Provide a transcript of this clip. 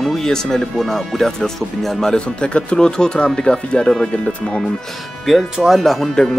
የስነ ልቦና ጉዳት ደርሶብኛል ማለቱን ተከትሎ ቶትናም ድጋፍ እያደረገለት መሆኑን ገልጸዋል። አሁን ደግሞ